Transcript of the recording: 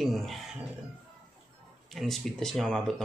And speed test niya umabot ng